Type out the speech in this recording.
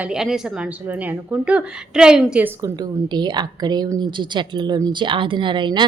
అనేసి మనసులోనే అనుకుంటూ డ్రైవింగ్ చేసుకుంటూ ఉంటే అక్కడే నుంచి చెట్లలో నుంచి ఆదినారాయణ.